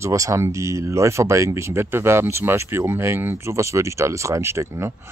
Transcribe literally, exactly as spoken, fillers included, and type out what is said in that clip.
Sowas haben die Läufer bei irgendwelchen Wettbewerben zum Beispiel umhängen. Sowas würde ich da alles reinstecken, ne?